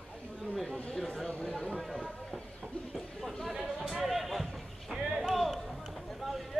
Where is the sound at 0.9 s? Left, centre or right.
Centre.